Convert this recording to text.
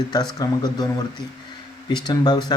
तास क्रमांक 2वरती. पिस्टन 22.